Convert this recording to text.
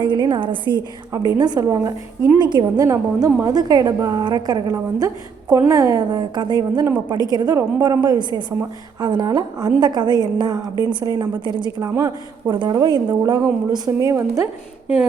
கதைகளின் அரசி அப்படின்னு சொல்லுவாங்க. இன்றைக்கி வந்து நம்ம வந்து மதுகைடப அரக்கர்களை வந்து கொன்ன கதை வந்து நம்ம படிக்கிறது ரொம்ப ரொம்ப விசேஷமாக. அதனால் அந்த கதை என்ன அப்படின்னு சொல்லி நம்ம தெரிஞ்சுக்கலாமா? ஒரு தடவை இந்த உலகம் முழுசுமே வந்து.